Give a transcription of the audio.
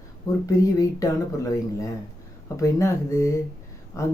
ஒரு பெரிய வெயிட்டான பொருளை வைங்களேன், அப்போ என்ன ஆகுது?